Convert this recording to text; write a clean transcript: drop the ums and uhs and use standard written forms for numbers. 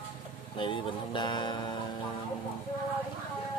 Này đi bình Honda.